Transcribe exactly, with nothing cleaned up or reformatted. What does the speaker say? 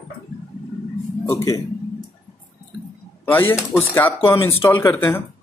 Okay, तो आइए उस कैप को हम इंस्टॉल करते हैं।